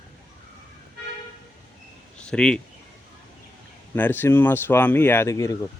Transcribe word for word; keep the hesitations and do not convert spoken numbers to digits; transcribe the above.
Shri Narasimhaswamy Yadagirigutta.